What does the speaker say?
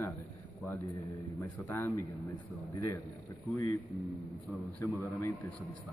Quali il maestro Tammi che è il maestro di Lernia, per cui siamo veramente soddisfatti.